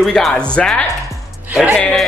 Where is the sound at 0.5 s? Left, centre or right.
Centre.